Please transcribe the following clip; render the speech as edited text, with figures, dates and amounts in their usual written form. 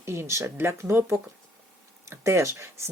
Інше. Для кнопок теж.